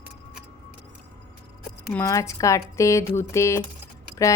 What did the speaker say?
মাছ কাটতে ধুতে প্রায়।